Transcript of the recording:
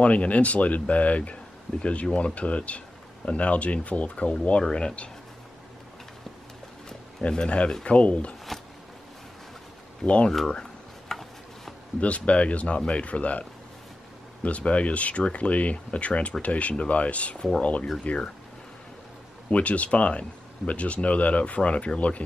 Wanting an insulated bag because you want to put a Nalgene full of cold water in it and then have it cold longer, this bag is not made for that. This bag is strictly a transportation device for all of your gear, which is fine, but just know that up front if you're looking.